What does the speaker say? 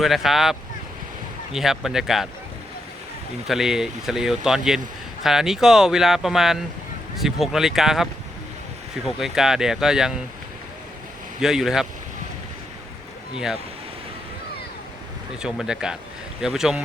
ด้วยนะครับ นี่ครับบรรยากาศ ริมทะเลอิสราเอลตอนเย็นขณะนี้ก็เวลาประมาณ 16 นาฬิกาครับ 16 นาฬิกาแดดก็ยัง เยอะอยู่เลยครับ นี่ครับ ให้ชมบรรยากาศ เดี๋ยวไปชม